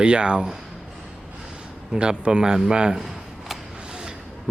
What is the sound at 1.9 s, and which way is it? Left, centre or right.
Speech, right.